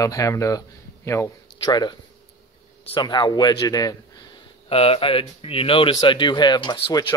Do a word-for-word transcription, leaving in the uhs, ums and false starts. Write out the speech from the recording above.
Having to, you know, try to somehow wedge it in. Uh, I, you notice I do have my switch.